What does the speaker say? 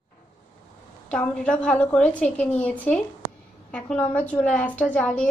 টমেটোটা ভালো করে ছেঁকে নিয়েছি। এখন আমরা চুলার আঁচটা জ্বালিয়ে